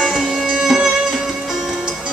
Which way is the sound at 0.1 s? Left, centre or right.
Centre.